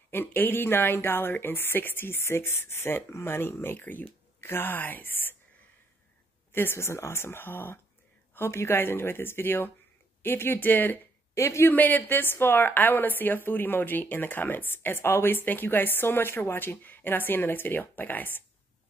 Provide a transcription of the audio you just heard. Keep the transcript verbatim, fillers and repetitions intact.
An eighty-nine dollars and sixty-six cent money maker, you guys. This was an awesome haul. Hope you guys enjoyed this video. If you did, if you made it this far, I wanna see a food emoji in the comments. As always, thank you guys so much for watching, and I'll see you in the next video. Bye, guys.